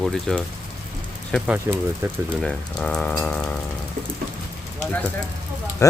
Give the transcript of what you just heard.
우리 저 셰프 하시는 분들 대표주네. 아, 일단, 에?